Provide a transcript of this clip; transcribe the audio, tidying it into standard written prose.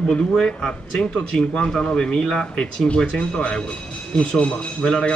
2 a 159.500 euro. Insomma, ve la regalo.